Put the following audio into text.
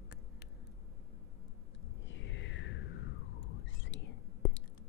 You see it?